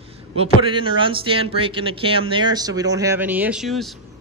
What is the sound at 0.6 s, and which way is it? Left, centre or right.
Speech, centre.